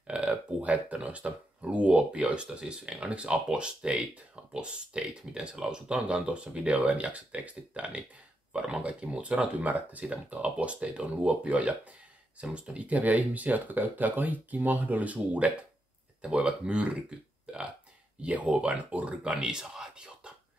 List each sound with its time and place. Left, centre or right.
0.0 s speech: right
18.2 s speech: right